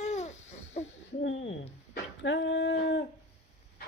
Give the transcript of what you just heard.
Ah.